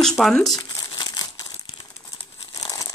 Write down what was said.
Gespannt.